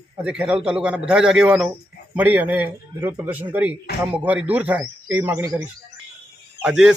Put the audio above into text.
આજે ખેરાલુ તાલુકાના બધા જ આગેવાનો મળી અને વિરોધ પ્રદર્શન કરી આ મોંઘવારી દૂર થાય એવી માગણી કરી છે. આજે.